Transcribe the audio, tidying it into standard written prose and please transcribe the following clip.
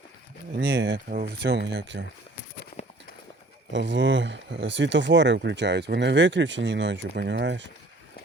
Ні, в цьому, як його. В світофори включають. Вони виключені ночі, розумієш?